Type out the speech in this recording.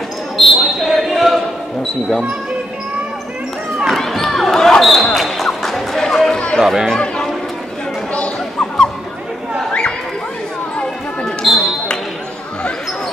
You want some gum? Good job, Aaron. What happened to Aaron?